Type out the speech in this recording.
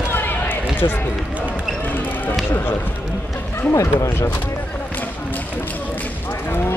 Îmi cer scuze. Ce? Nu m-ai deranjat.